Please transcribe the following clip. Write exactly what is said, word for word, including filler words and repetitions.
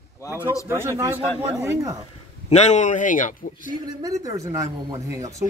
Well, I would explain there's a nine one one hang up. nine one one hang up. She even admitted there was a nine one one hang up. So.